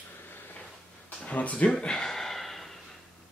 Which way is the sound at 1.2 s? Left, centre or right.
Left.